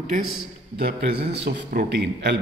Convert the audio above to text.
Test the presence of protein.